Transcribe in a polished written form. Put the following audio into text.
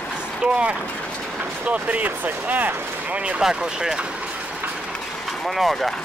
100, 130. Ну не так уж и много.